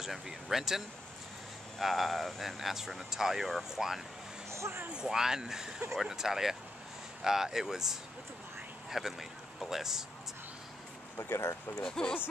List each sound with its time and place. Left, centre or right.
0.0 s speech: centre
4.5 s vehicle: right
4.9 s speech: centre
11.1 s speech: left
11.8 s speech: centre